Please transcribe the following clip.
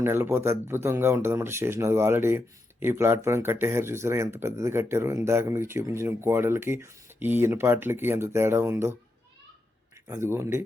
నెలలు పోతే అద్భుతంగా ఉంటుంది అన్నమాట స్టేషన్. అది ఆల్రెడీ ఈ ప్లాట్ఫామ్ కట్టేశారు చూసారా, ఎంత పెద్దది కట్టారు. ఇందాక మీకు చూపించిన గోడలకి ఈ ఇనపాట్లకి ఎంత తేడా ఉందో అదిగోండి.